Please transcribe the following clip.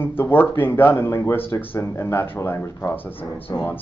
The work being done in linguistics and natural language processing and so on.